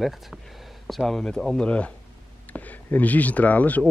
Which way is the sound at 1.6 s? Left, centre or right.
Left.